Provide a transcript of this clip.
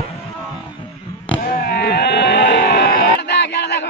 ଦେଖ, ଇଆଡ଼େ ଦେଖ।